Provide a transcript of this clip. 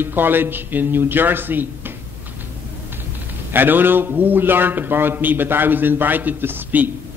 College in New Jersey. I don't know who learned about me, but I was invited to speak.